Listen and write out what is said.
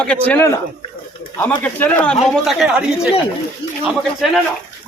আমাকে চেনে না, আমাকে চেনে না, মমতাকে হারিয়েছে, আমাকে চেনে না।